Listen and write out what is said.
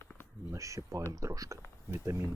Нащипаємо трошки вітамін.